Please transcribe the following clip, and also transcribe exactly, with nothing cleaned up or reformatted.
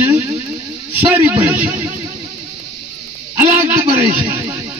सारी परेशान, अलग परेशान।